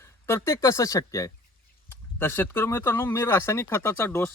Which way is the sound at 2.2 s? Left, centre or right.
Left.